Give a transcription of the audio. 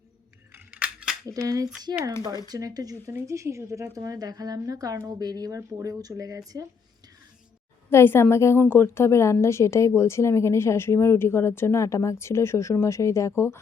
এটা এনেছি। আর আমার বরের জন্য একটা জুতো নিয়েছি, সেই জুতোটা তোমাদের দেখালাম না, কারণ ও বেরিয়ে আবার পরেও চলে গেছে। গাইস, আমাকে এখন করতে হবে রান্না, সেটাই বলছিলাম। এখানে শাশুড়ি মা রুটি করার জন্য আটা মাখছিল, শ্বশুরমশাই দেখো।